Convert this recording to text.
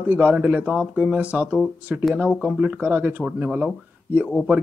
की गारंटी लेता हूँ आपके, मैं सातों सिटी है ना वो कंप्लीट करा के छोड़ने वाला हूँ। ये ऊपर।